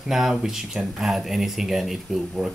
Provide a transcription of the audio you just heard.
Now, which you can add anything and it will work.